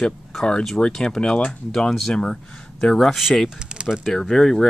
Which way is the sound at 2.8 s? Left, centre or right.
Centre.